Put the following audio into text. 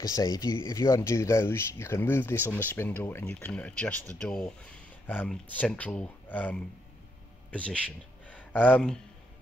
I say, if you undo those, you can move this on the spindle and you can adjust the door central position.